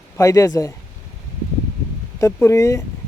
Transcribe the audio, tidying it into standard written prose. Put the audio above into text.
फायद्याचं आहे. तत्पूर्वी.